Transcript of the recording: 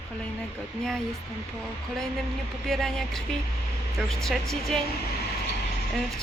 Kolejnego dnia jestem po kolejnym dniu pobierania krwi. To już trzeci dzień.